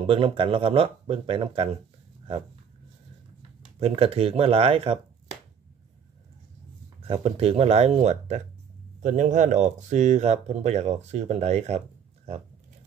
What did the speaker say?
เบิ่งนำกันเนาะครับเนาะ เบิ่งไปนำกันครับ เพิ่นก็ถืกมาหลายครับ ครับ เพิ่นถืกมาหลายงวด แต่เพิ่นยังบ่ทันออกสื่อครับ เพิ่นบ่อยากออกสื่อปานใดครับ ครับ